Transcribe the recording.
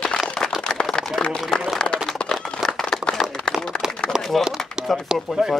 34.5.